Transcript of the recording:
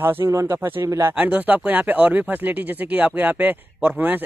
Housing loan का facility मिला। And दोस्तों आपको यहाँ पे और भी फैसिलिटी जैसे कि आपको यहाँ पे परफॉर्मेंस।